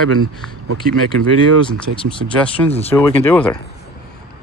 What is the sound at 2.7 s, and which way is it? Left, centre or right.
Speech, left.